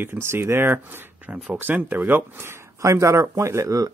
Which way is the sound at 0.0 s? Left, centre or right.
Right.